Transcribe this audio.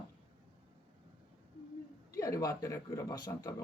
Diğer rivayetlere göre baksan tabii.